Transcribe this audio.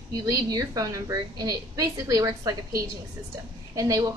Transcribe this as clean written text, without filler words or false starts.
You leave your phone number, and it basically works like a paging system, and they will